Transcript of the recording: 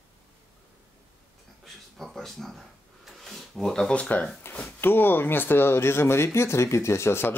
Так, сейчас попасть надо. Вот, опускаем. То вместо режима repeat, repeat я сейчас.